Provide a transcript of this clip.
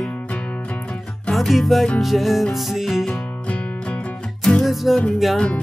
I'll keep fighting jealousy till it's fucking gone.